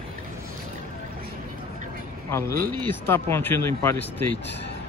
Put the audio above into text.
Ali está a pontinha do Empire State.